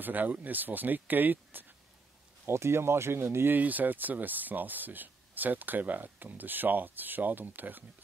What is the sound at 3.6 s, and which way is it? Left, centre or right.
Speech, right.